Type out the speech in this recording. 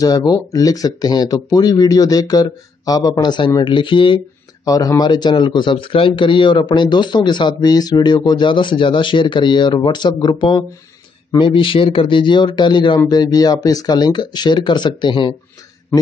जो है वो लिख सकते हैं। तो पूरी वीडियो देखकर आप अपना असाइनमेंट लिखिए और हमारे चैनल को सब्सक्राइब करिए और अपने दोस्तों के साथ भी इस वीडियो को ज़्यादा से ज़्यादा शेयर करिए और व्हाट्सएप ग्रुपों में भी शेयर कर दीजिए और टेलीग्राम पे भी आप इसका लिंक शेयर कर सकते हैं।